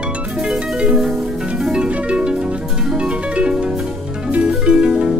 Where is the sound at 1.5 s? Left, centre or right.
Centre.